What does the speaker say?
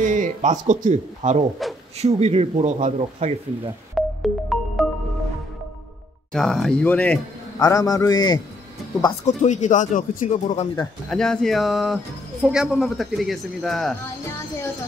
마스코트 바로 슈비를 보러 가도록 하겠습니다. 자, 이번에 아라마루의 또 마스코트이기도 하죠. 그 친구 보러 갑니다. 안녕하세요. 소개 한 번만 부탁드리겠습니다. 안녕하세요.